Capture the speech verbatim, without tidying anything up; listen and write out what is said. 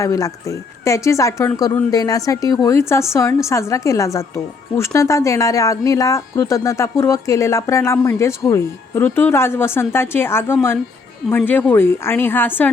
लागते. त्याचीच आठवण करून देण्यासाठी होळीचा सण साजरा केला जातो. उष्णता देणाऱ्या अग्नीला कृतज्ञतापूर्वक केलेला प्रणाम म्हणजेच होळी. ऋतुराज वसंताचे आगमन म्हणजे होळी आणि हा सण.